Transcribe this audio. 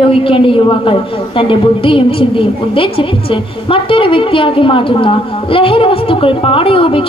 ഉപയോഗിക്കേണ്ട യുവാക്കൾ തന്റെ ബുദ്ധിയും ചിന്തയും ഉത്തേജിപ്പിച്ച് മറ്റൊരു വ്യക്തിയാക്കി മാറ്റുന്ന ലഹരി വസ്തുക്കൾ പാടെ.